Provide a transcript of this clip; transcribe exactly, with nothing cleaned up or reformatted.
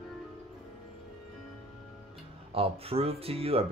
I'll prove to you I